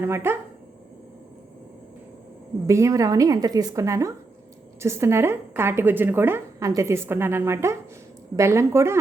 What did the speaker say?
అనమాట. బియ్యం రవ్వని ఎంత తీసుకున్నానో చూస్తున్నారా? తాటి గుజ్జును కూడా అంతే తీసుకున్నాను అనమాట. బెల్లం కూడా.